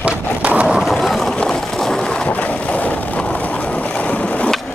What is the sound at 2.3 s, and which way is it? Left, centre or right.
Boat, left.